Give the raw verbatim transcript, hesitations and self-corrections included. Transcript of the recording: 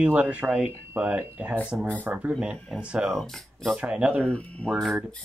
Letters right, but it has some room for improvement. And so it'll try another word.